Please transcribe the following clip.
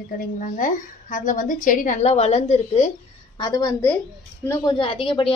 இல்லைங்களாங்க, அதில் வந்து செடி நல்லா வளர்ந்துருக்கு. அது வந்து இன்னும் கொஞ்சம் அதிகப்படியாக.